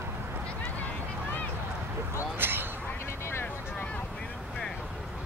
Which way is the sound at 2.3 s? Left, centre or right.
Right.